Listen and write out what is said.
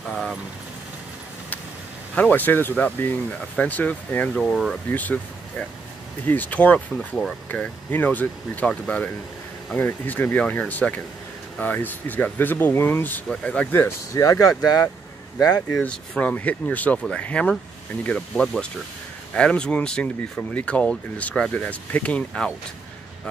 How do I say this without being offensive and or abusive? He's tore up from the floor up, okay? He knows it. We talked about it, and he's gonna be on here in a second. He's got visible wounds like this. See, I got that. That is from hitting yourself with a hammer, and you get a blood blister. Adam's wounds seem to be from what he called and described it as picking out.